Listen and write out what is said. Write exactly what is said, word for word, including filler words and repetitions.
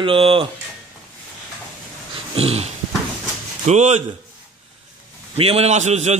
Ulo. Good. Bigyan mo ng mga sunod-sunod.